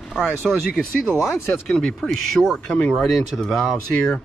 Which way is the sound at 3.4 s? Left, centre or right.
Centre.